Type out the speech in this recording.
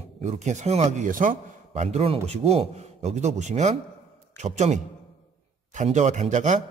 이렇게 사용하기 위해서 만들어 놓은 것이고, 여기도 보시면 접점이 단자와 단자가